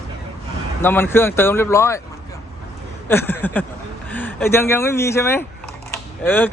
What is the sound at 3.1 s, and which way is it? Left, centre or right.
Speech, centre.